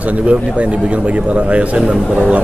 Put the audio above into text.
Juga ini Pak yang dibikin bagi para ASN dan para ulama.